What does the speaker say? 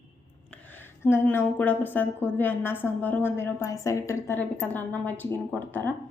ಹಾಗಾಗಿ ನಾವು ಕೂಡ ಪ್ರಸಾದಕ್ಕೆ ಹೋದ್ವಿ. ಅನ್ನ ಸಾಂಬಾರು, ಒಂದೇನೋ ಪಾಯಸ ಇಟ್ಟಿರ್ತಾರೆ, ಬೇಕಾದ್ರೆ ಅನ್ನ ಮಜ್ಜಿಗೆನೂ ಕೊಡ್ತಾರೆ.